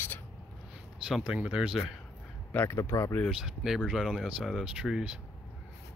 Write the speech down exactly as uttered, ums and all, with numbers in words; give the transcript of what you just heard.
Something, but there's the back of the property. There's neighbors right on the other side of those trees.